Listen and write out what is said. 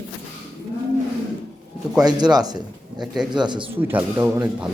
তো কয়েক জোড়া আছে, এক জোড়া আছে সুইটাল, ওটাও অনেক ভালো।